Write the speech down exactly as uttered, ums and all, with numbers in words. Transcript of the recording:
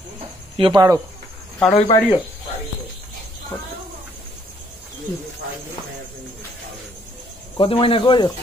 यो पाडो पाडो कि पाडी हो? कति महिनाको यो?